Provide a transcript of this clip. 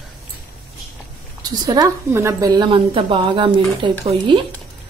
చూసారా, మన బెల్లం అంతా బాగా మెల్ట్ అయిపోయి.